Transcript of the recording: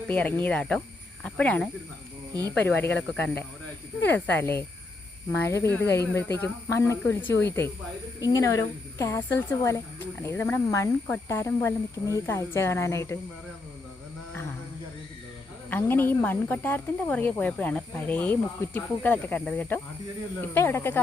ഇറങ്ങിയതാട്ടോ. അപ്പോഴാണ് ഈ പരിപാടികളൊക്കെ കണ്ടേ. എന്ത് രസമല്ലേ മഴ പെയ്ത് കഴിയുമ്പോഴത്തേക്കും മണ്ണൊക്കെ ഒലിച്ചു പോയിട്ടേ ഇങ്ങനെ ഓരോ കാസിൽസ് പോലെ, അതായത് നമ്മുടെ മൺകൊട്ടാരം പോലെ നിൽക്കുന്ന ഈ കാഴ്ച കാണാനായിട്ട്. അങ്ങനെ ഈ മൺകൊട്ടാരത്തിന്റെ പുറകെ പോയപ്പോഴാണ് പഴയ മുക്കുറ്റിപ്പൂക്കളൊക്കെ കണ്ടത് കേട്ടോ. ഇപ്പം എവിടെയൊക്കെ.